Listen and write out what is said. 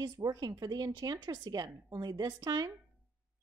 He's working for the Enchantress again, only this time.